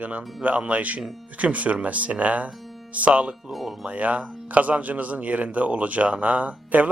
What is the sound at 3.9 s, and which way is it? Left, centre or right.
Speech, right.